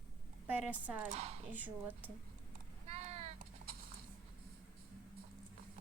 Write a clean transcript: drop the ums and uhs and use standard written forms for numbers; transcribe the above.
Пересаджувати.